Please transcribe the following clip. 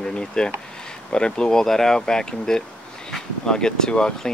Underneath there. But I blew all that out, vacuumed it, and I'll get to clean.